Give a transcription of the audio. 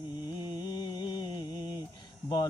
বল।